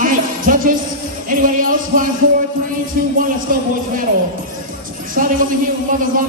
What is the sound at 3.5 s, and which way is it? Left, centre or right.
Speech, right.